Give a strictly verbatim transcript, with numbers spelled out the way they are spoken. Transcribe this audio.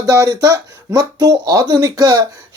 ಆಧಾರಿತ ಮತ್ತು ಆಧುನಿಕ.